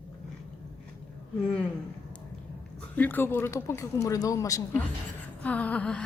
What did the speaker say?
밀크볼을 떡볶이 국물에 넣은 맛인가? 아.